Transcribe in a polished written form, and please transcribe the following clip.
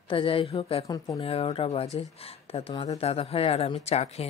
তা যাই হোক, এখন 10:45 বাজে। তা তোমাদের দাদাভাই আর আমি চা খেয়ে।